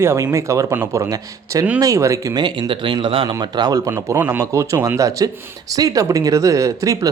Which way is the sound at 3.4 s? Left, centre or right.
Right.